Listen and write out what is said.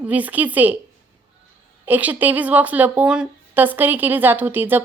व्हिस्कीचे 123 box लपवून तस्करी केली जात होती. जप्त.